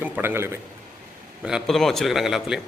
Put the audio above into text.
படங்கள் இவை. மிக அற்புதமாக வச்சுருக்கிறாங்க எல்லாத்துலேயும்.